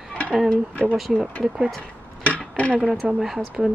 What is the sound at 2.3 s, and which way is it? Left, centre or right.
Dishes, left.